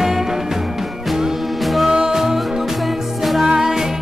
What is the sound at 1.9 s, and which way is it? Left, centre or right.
Music, centre.